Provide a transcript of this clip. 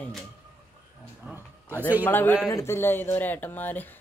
അത് നമ്മളെ വീട്ടിനടുത്തില്ല ഇതൊരു ഏട്ടന്മാര്.